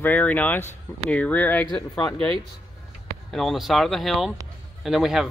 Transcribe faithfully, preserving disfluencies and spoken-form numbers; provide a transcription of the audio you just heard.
Very nice. Near your rear exit and front gates, and on the side of the helm. And then we have